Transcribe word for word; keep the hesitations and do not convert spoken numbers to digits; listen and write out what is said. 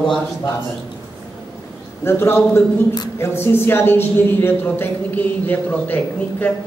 Bada. Natural de Maputo, é licenciado em Engenharia Eletrotécnica e Eletrotécnica.